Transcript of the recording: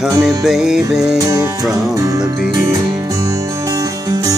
Honey baby from the bee.